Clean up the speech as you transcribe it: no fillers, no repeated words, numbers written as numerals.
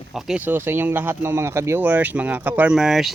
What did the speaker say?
Okay, so sa inyong lahat ng mga ka-viewers, mga ka-farmers.